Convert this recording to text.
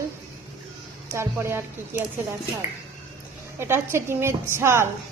তারপরে আর কি কি আছে দেখার। এটা হচ্ছে ডিমের ঝাল।